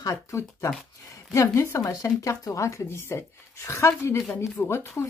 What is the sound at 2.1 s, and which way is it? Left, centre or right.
Speech, left.